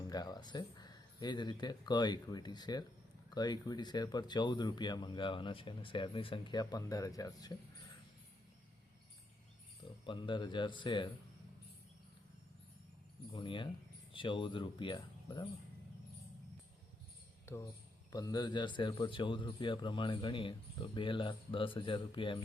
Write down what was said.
મંગાવાશે. એ જ રીતે ક equity share, ક ઇક્વિટી શેર પર 14 રૂપિયા મંગાવવાના છે અને શેરની સંખ્યા 15,000 છે. તો 15,000 શેર ગુણ્યા 14 રૂપિયા, બરાબર? તો 15,000 શેર પર 14 રૂપિયા પ્રમાણે ગણીએ તો 2,10,000 રૂપિયા. એમ.